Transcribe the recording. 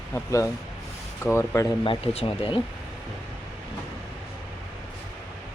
आपलं cover pad हे mat ह्याच्यामध्ये आहे ना?